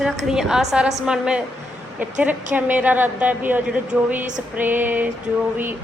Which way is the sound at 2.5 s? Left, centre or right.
Centre.